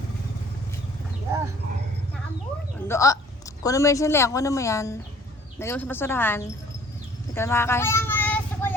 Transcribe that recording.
Ando, ah, kunin mo yung sila, kunin mo yan. Lagay mo sa basurahan. Hindi ka na makakain. Kaya nga.